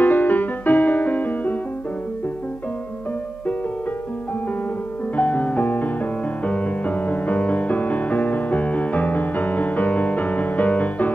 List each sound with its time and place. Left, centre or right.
0.0 s music: left
5.1 s music: left